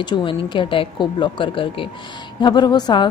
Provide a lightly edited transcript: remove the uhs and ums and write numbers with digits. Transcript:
चू वेनिंग के अटैक को ब्लॉक कर करके। यहाँ पर वो